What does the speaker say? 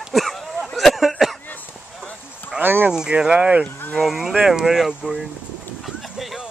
An ang gelai ngom le mai a buin.